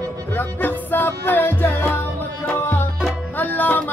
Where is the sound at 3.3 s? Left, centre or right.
Left.